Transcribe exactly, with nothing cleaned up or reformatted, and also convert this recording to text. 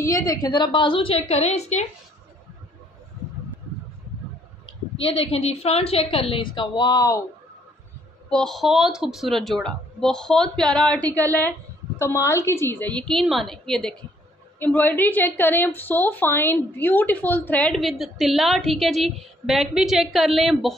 ये देखें ज़रा बाजू चेक करें इसके, ये देखें जी फ्रंट चेक कर लें इसका। वाओ, बहुत खूबसूरत जोड़ा, बहुत प्यारा आर्टिकल है, कमाल की चीज़ है, यकीन माने। ये देखें एम्ब्रॉयडरी चेक करें, so fine beautiful thread with तिल्ला, ठीक है जी। बैक भी चेक कर लें, बहुत।